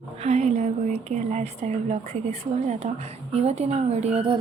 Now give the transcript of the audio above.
Hi ಎಲ್ಲರಿಗೂ, AK life style ವ್ಲಾಗ್ಸಿಗೆ ಸ್ವಾಗತ. ಇವತ್ತಿನ ವಿಡಿಯೋದಲ್ಲಿ.